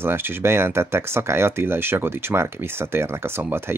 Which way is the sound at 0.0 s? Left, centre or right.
Right.